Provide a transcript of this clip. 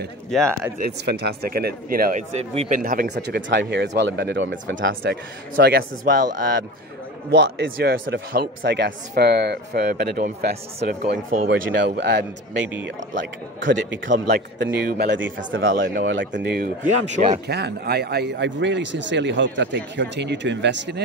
Yeah, it's fantastic, and it, you know, we've been having such a good time here as well in Benidorm. It's fantastic. So I guess as well, what is your sort of hopes, I guess, for Benidorm Fest sort of going forward, you know, and maybe like could it become like the new Melodifestivalen or like the new... Yeah, I'm sure it can. I really sincerely hope that they continue to invest in it.